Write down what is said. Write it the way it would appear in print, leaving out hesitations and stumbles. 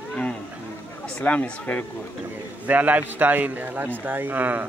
Islam is very good. Their lifestyle. Their lifestyle.